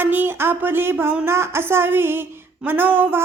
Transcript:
आणि आपली भावना असावी. मनोभाव.